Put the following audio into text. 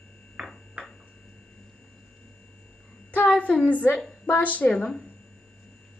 Tarifimizi başlayalım.